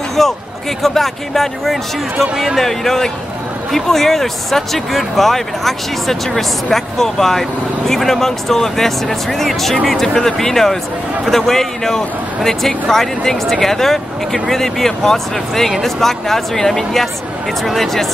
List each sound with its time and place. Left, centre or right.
0.2 s a man's voice: centre
2.6 s speech: centre